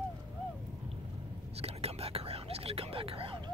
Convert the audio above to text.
He's gonna come back around. He's gonna come back around.